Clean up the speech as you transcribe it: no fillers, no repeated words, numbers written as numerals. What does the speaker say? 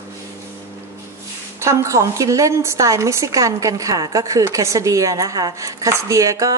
ทำของกินเล่นสไตล์เม็กซิกันกันค่ะ ก็คือ quesadilla นะคะ quesadilla ก็